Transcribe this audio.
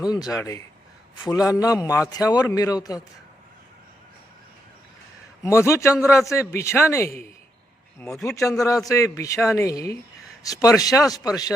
म्हणून झाडे फुलांना माथ्यावर मिरवतात. मधुचंद्राचे बिछानेही स्पर्शा स्पर्शा.